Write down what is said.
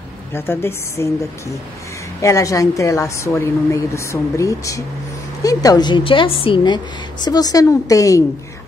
Já tá descendo aqui. Ela já entrelaçou ali no meio do sombrite. Então, gente, é assim, né? Se você não tem...